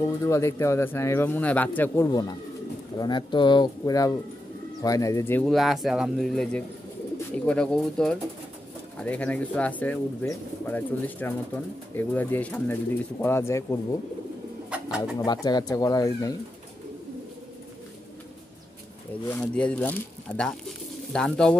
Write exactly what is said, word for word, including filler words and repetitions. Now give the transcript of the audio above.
কবুতরগুলো দেখতে পাচ্ছেন, আমি এবার মনে হয় বাচ্চা করবো না, কারণ এত করে হয় না। যে যেগুলো আছে আলহামদুলিল্লাহ, যে এই কটা কবুতর আর এখানে কিছু আছে উঠবে প্রায় চল্লিশটার মতন, এগুলো দিয়ে সামনে যদি কিছু করা যায় করব, আর কোনো বাচ্চা কাচ্চা করার নেই। এই যে আমরা দিয়ে দিলাম। আর ধান তো।